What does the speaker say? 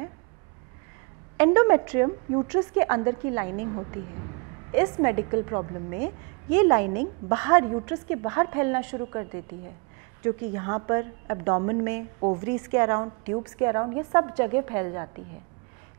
Endometrium uterus के अंदर की लाइनिंग होती है। इस मेडिकल प्रॉब्लम में ये लाइनिंग बाहर, यूट्रस के बाहर फैलना शुरू कर देती है, जो कि यहाँ पर एब्डोमेन में, ओवरीज के अराउंड, ट्यूब्स के अराउंड, ये सब जगह फैल जाती है।